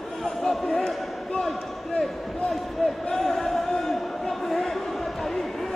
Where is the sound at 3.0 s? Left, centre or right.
Centre.